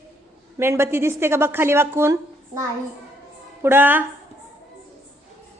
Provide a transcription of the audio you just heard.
मेणबत्ती दिसते का बघ खाली वाकून. नाही. पुढं.